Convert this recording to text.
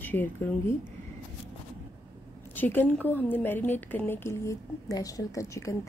Share करूँगी। Chicken को हमने मैरिनेट करने के लिए नेशनल का चिकन।